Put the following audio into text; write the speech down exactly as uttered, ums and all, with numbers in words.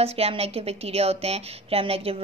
Gram negative bacteria होते हैं, gram negative.